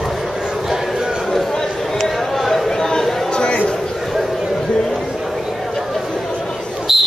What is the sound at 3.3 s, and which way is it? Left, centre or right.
Chatter, left.